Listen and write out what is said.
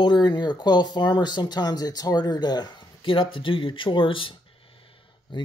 Older and you're a quail farmer, sometimes it's harder to get up to do your chores. You